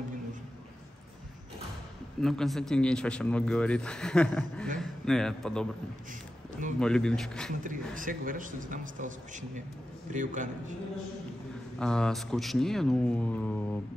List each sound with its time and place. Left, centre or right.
2.2 s a man's voice: centre
6.8 s a man's voice: centre
7.6 s a man's voice: right
11.8 s a man's voice: centre